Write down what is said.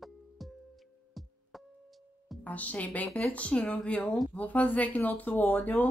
Achei bem pretinho, viu? Vou fazer aqui no outro olho.